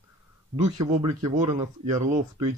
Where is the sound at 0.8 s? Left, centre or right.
Centre.